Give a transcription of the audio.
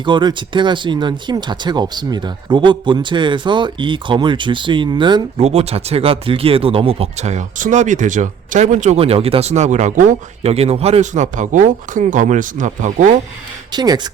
이거를 지탱할 수 있는 힘 자체가 없습니다. 로봇 본체에서 이 검을 쥘 수 있는 로봇 자체가 들기에도 너무 벅차요. 수납이 되죠. 짧은 쪽은 여기다 수납을 하고 여기는 활을 수납하고 큰 검을 수납하고 킹.